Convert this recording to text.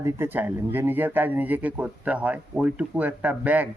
দিতে চাইলেন যে নিজের কাজ নিজেকে করতে হয়, ওইটুকু একটা ব্যাগ।